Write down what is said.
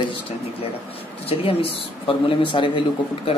Resistance निकलेगा। तो चलिए हम इस फॉर्मूले में सारे वैल्यू को पुट कर।